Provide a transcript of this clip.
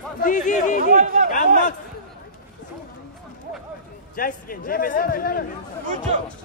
Иди, иди, иди, иди. Ган Макс. Жайсың, жемесең білмеймін.